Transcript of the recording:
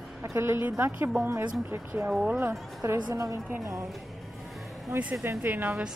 Aquele ali dá que bom mesmo, que aqui é Ola, R$ 3,99. R$ 1,79.